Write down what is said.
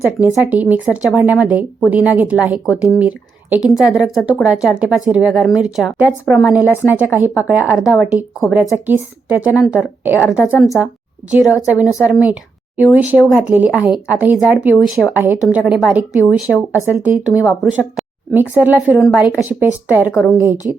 चटणीसाठी मिक्सरच्या भांड्यामध्ये पुदिना घेतला आहे, कोथिंबीर, 1 इंच अद्रकचा तुकडा, 4 ते 5 हिरव्यागार मिरच्या, त्याचप्रमाणे लसणाच्या काही पाकळ्या, अर्धा वाटी खोबऱ्याचा किस, त्याच्यानंतर अर्धा चमचा जिरं, चवीनुसार मीठ, पिवळी शेव घातलेली आहे. आता ही जाड पिवळी शेव आहे, तुमच्याकडे बारीक पिवळी शेव असेल ती तुम्ही वापरू शकता. मिक्सरला फिरून बारीक अशी पेस्ट तयार करून घ्यायची.